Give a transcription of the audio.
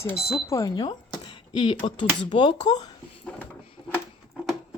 Я зупиню. І отут збоку.